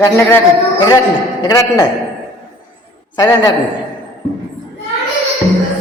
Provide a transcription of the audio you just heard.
ఇక్కడ ఇక్కడ ఇక్కడ ఇక్కడ సైడ్ అండి.